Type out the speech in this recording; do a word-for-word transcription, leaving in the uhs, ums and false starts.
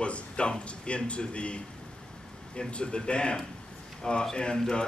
Was dumped into the into the dam. Uh, and uh,